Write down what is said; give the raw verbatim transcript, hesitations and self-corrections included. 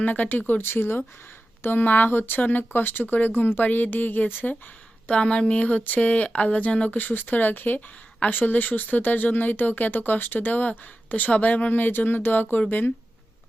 কান্নাকাটি করছিল। তো মা হচ্ছে অনেক কষ্ট করে ঘুম পাড়িয়ে দিয়ে গেছে। তো আমার মেয়ে হচ্ছে, আল্লাহ যেন ওকে সুস্থ রাখে। আসলে সুস্থতার জন্যই তো ওকে এত কষ্ট দেওয়া। তো সবাই আমার মেয়ের জন্য দোয়া করবেন।